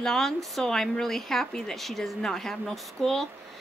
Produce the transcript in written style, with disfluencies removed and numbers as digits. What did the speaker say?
Long, so I'm really happy that she does not have no school.